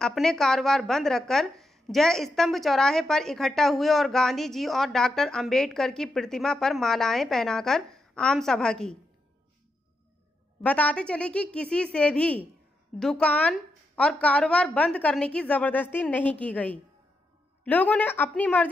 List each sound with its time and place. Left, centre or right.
0.0 s speech: centre
10.6 s speech: centre